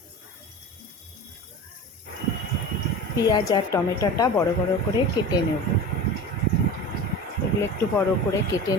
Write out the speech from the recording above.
পেঁয়াজ আর টমেটোটা বড় বড় করে কেটে নেব। এগুলো একটু বড় করে কেটে।